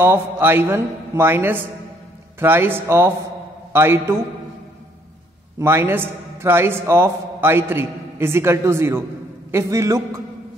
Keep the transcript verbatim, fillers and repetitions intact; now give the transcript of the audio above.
Of I one minus thrice of I two minus thrice of I three is equal to zero. If we look